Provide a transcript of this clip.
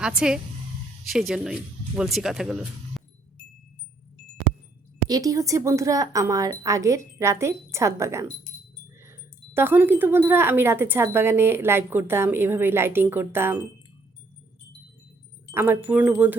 আছে, সেই জন্যই বলছি কথাগুলো। এটি হচ্ছে বন্ধুরা আমার আগের রাতের ছাদ বাগান। তখনও কিন্তু বন্ধুরা আমি রাতের ছাদ বাগানে লাইভ করতাম, এভাবেই লাইটিং করতাম। আমার পুরনো বন্ধু।